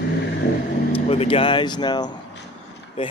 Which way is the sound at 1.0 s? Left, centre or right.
Left.